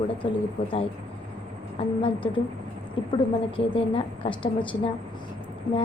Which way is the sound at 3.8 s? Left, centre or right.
Left.